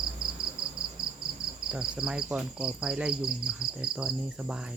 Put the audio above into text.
แต่สมัยก่อนก่อไฟไล่ยุงนะคะ แต่ตอนนี้สบาย